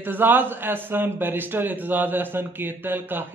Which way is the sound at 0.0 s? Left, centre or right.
Right.